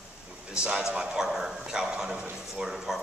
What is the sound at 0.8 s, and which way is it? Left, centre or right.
A man's voice, centre.